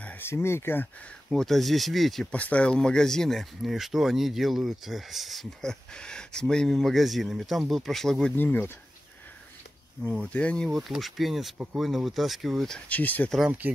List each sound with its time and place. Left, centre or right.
0.3 s speech: left
1.3 s speech: centre
2.3 s speech: centre
8.4 s speech: left
10.0 s speech: centre
10.7 s speech: centre
11.5 s speech: centre
11.8 s speech: centre
12.7 s speech: centre